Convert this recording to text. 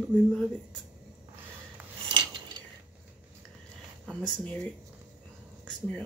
Love it. So weird. I'm gonna smear it. Smear it.